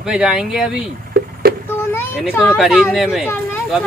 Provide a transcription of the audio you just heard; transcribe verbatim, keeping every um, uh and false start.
पे जाएंगे अभी तो नहीं, इनको खरीदने में। तो अभी।